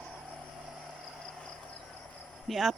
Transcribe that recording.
Ni.